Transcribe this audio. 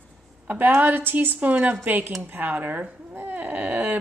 About a teaspoon of baking powder.